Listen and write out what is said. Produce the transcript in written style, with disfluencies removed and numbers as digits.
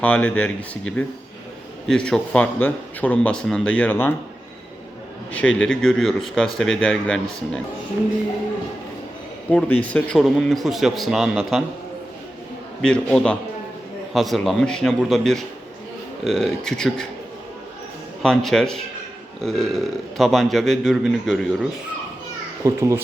Hale Dergisi gibi birçok farklı Çorum basınında yer alan şeyleri görüyoruz. Gazete ve dergilerin isimlerini. Burada ise Çorum'un nüfus yapısını anlatan bir oda hazırlanmış. Yine burada bir küçük hançer, tabanca ve dürbünü görüyoruz. Kurtuluş.